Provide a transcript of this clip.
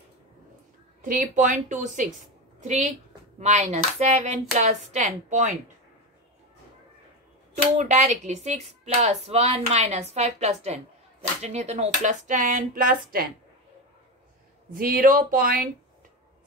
3.26, 3 minus 7 plus 10 point 2 directly 6 plus 1 minus 5 plus 10 plus 10 ये तो 9 plus 10 plus 10 0.